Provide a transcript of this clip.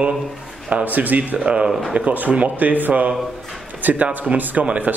Si vzít jako svůj motiv citát z komunistického manifestu.